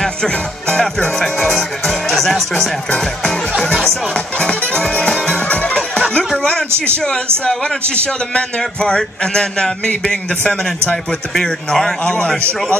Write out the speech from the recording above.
After effect. Disastrous after effect. So, Looper, why don't you show us? Why don't you show the men their part, and then me being the feminine type with the beard and all. All right, you want me to show the